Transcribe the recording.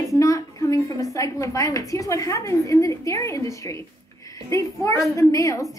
It's not coming from a cycle of violence. Here's what happens in the dairy industry. They force the males.